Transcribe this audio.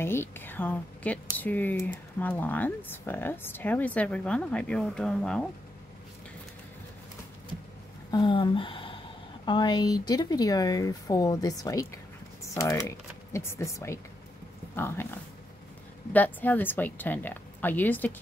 Week. I'll get to my lines first. How is everyone? I hope you're all doing well. I did a video for this week, so it's this week. Oh, hang on. That's how this week turned out. I used a